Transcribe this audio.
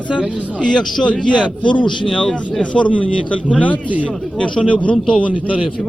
І якщо є порушення в оформленні калькуляції, якщо не обґрунтовані тарифи.